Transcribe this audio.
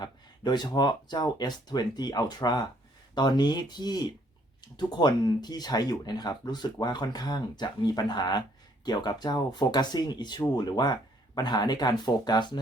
โดยเฉพาะเจ้า S20 Ultra ตอนนี้ที่ ทุกคนที่ใช้อยู่เนี่ยนะครับ รู้สึกว่าค่อนข้างจะมีปัญหาเกี่ยวกับเจ้า focusing issue หรือว่าปัญหาในการโฟกัส